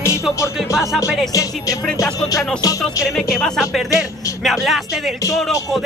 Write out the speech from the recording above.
Porque hoy vas a perecer si te enfrentas contra nosotros, créeme que vas a perder. Me hablaste del toro, joder.